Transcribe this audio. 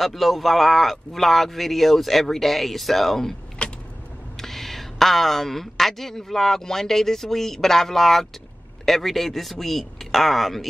upload vlog videos every day. So I didn't vlog one day this week, but I vlogged every day this week.